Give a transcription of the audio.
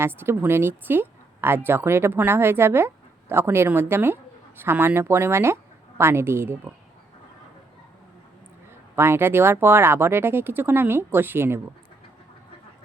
পেঁয়াজটিকে ভুনে নিচ্ছি। আর যখন এটা ভোনা হয়ে যাবে তখন এর মধ্যে আমি সামান্য পরিমাণে পানি দিয়ে দেব। পানিটা দেওয়ার পর আবার এটাকে কিছুক্ষণ আমি কষিয়ে নেব।